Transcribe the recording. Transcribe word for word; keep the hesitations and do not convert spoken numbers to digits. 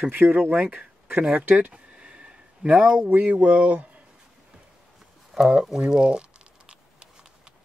Computer link connected. Now we will uh, we will.